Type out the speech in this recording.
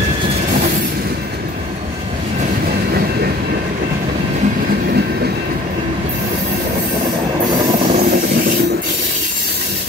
(no speech)